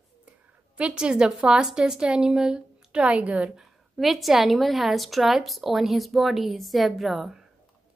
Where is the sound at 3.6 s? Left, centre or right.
Centre.